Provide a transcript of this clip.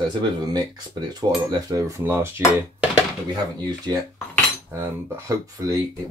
So it's a bit of a mix, but it's what I got left over from last year that we haven't used yet. But hopefully it